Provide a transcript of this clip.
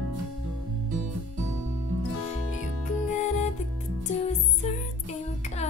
You can get addicted to a certain kind.